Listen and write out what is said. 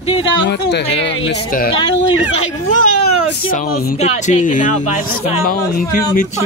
Dude, that was What the hell? I missed that. Natalie was like, whoa! She almost got taken out by the Come on, give me.